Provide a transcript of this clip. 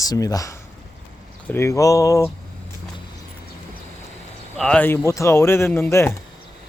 습니다. 그리고 이 모터가 오래됐는데.